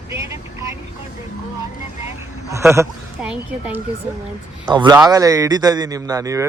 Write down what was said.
Thank you, thank you so much. ವ್ಲಾಗಲ್ಲೇ ಹಿಡಿತಾ ಇದೀನಿ ನಿಮ್ನ, ನೀವು.